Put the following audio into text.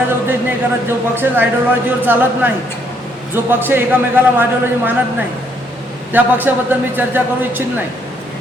उद्देश नाही करत. जो पक्ष आयडिओलॉजीवर चालत नाही, जो पक्ष एकामेकाला आयडिओलॉजी मानत नाही, त्या पक्षाबद्दल मी चर्चा करू इच्छित नाही.